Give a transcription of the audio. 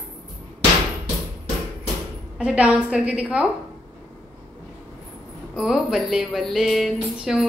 अच्छा डांस करके दिखाओ। ओ बल्ले बल्ले।